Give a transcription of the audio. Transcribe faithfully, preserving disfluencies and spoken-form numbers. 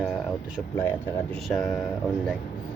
Auto Supply at saka doon sa online.